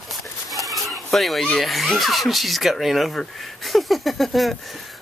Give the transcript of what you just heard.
But anyways, yeah, she's got ran over.